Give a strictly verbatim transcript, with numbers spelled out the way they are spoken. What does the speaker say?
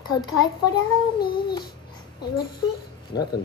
Code card for the homies. Wait, what's it? Nothing.